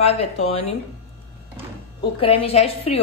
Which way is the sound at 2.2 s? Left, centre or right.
Centre.